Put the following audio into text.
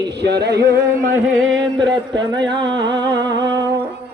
Sharayu Mahendra Tanaya.